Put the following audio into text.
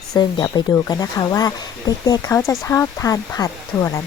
ซึ่งเดี๋ยวไปดูกันนะคะว่าเด็กๆเขาจะชอบทานผัดถั่วลัน